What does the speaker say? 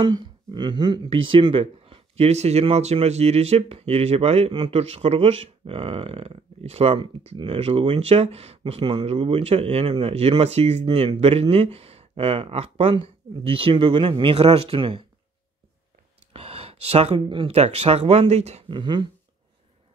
Бейсенбі. Келесі 26-27 Ережеп, Ережеп айы 1443 ислам жылы бойынша, мұсылман жылы бойынша. Және мына 28-інен 1-іне ақпан, дүйсенбі күні Миғраж түні. Так, Шағбан дейді.